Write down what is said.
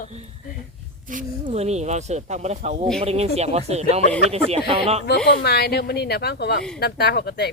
มื้อนี้เราเสิร์ชตั้งบ่ได้เขาวงบ่ได้ยินเสียงว่าเสิร์ชเนาะมันมีแต่เสียงเฮาเนาะ บ่ความหมายเด้อมื้อนี้นะฟังเขาว่าน้ำตาเขาก็แตก